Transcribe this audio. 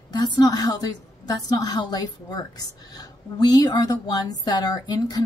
That's not how life works. We are the ones that are in